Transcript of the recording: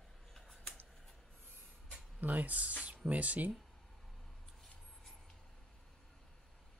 Nice Messi.